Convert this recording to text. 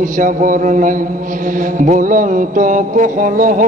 হিচাপৰ নাই। বোলন্ত কুশল।